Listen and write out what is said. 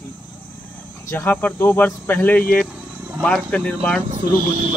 जहां पर 2 वर्ष पहले ये मार्ग का निर्माण शुरू हो चुका।